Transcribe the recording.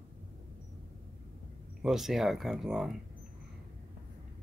We'll see how it comes along.